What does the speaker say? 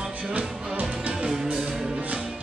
Come on the rest.